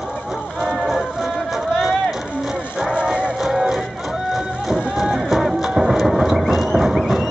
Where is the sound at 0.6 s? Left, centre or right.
Centre.